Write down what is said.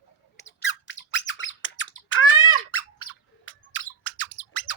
(no speech)